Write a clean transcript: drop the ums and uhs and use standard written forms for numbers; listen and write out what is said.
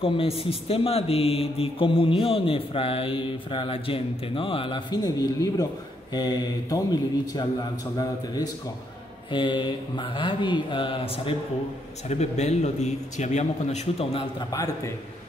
Come sistema di comunione fra la gente, no? Alla fine del libro Tommy gli dice al soldato tedesco, magari sarebbe bello di ci abbiamo conosciuto un'altra parte.